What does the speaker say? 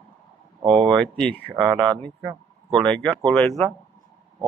tih radnika, kolega, koleza.